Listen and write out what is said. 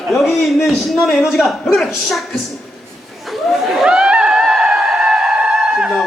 여기 있는 신남의 에너지가 여기를 샥 했습니다. 신남.